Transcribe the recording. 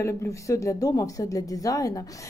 Я люблю все для дома, все для дизайна.